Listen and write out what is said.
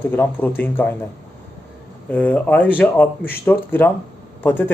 Gram protein kaynağı. Ayrıca 64 gram patates.